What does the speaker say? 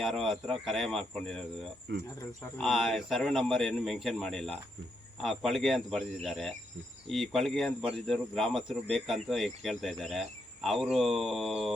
ಯಾರೋ ಹತ್ರ ಕರೆ ಮಾಡ್ಕೊಂಡಿರೋದು. ಆ ಸರ್ವೆ ನಂಬರ್ ಏನು ಮೆನ್ಷನ್ ಮಾಡಿಲ್ಲ. ಆ ಕೊಳಗೆ ಅಂತ ಬರೆದಿದ್ದಾರೆ. ಈ ಕೊಳಗೆ ಅಂತ ಬರೆದಿದ್ದರು ಗ್ರಾಮಸ್ಥರು ಬೇಕಂತ ಕೇಳ್ತಾ ಇದ್ದಾರೆ ಅವರು.